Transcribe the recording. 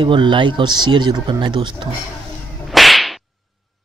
और लाइक और शेयर जरूर करना है दोस्तों।